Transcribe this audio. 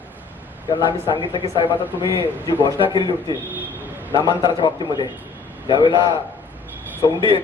त्यांना आम्ही सांगितलं की साहेब, आता तुम्ही जी घोषणा केलेली होती नामांतराच्या बाबतीमध्ये, ज्यावेळेला चौंडी.